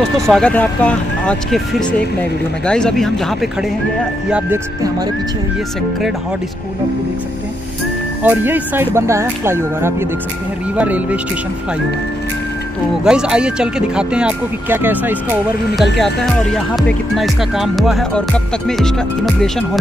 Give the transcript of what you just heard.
दोस्तों, स्वागत है आपका आज के फिर से एक नए वीडियो में। गाइज अभी हम जहाँ पे खड़े हैं ये आप देख सकते हैं हमारे पीछे ये sacred heart school आपको देख सकते हैं और ये इस साइड बन रहा है फ्लाईओवर, आप ये देख सकते हैं रीवा railway station flyover. तो गाइज आइए चल के दिखाते हैं आपको कि क्या कैसा इसका ओवरव्यू निकल के आता है और यहाँ पे कितना इसका काम हुआ है और कब तक में इसका इनॉग्रेशन होने।